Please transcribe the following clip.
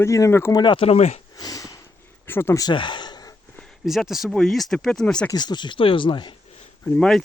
Надійними акумуляторами. Що там ще? Взяти з собою їсти, пити на всякий случай, хто його знає. Понімаєте?